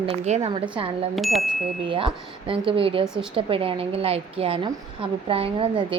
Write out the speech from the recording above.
ഉണ്ടെങ്കിൽ നമ്മുടെ ചാനലൊന്ന് സബ്സ്ക്രൈബ് ചെയ്യുക. നിങ്ങൾക്ക് വീഡിയോസ് ഇഷ്ടപ്പെടുകയാണെങ്കിൽ ലൈക്ക് ചെയ്യാനും അഭിപ്രായങ്ങളും നിർദ്ദേശ.